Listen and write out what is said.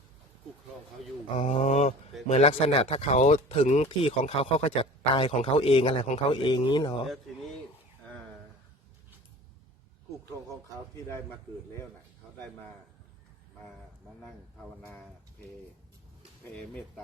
คู่ครองเขาอยู่ อ๋อ เหมือนลักษณะถ้าเขาถึงที่ของเขาเขาก็จะตายของเขาเองอะไรของเขาเองงี้เหรอ แล้วทีนี้คู่ครองของเขาที่ได้มาเกิดแล้วนะเขาได้มานั่งภาวนาเพเมตตา